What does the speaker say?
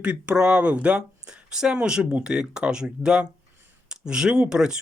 Підправив, да? Все може бути, як кажуть, да? Вживу працює.